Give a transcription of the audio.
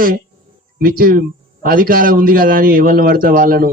మిచ్చి అధికారం ఉంది కదా అని ఎవరిని పడితే వాళ్ళను.